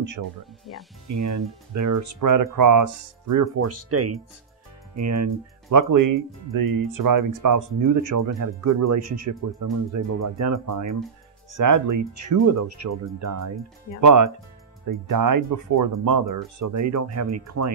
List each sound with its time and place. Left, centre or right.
0.0 s speech: right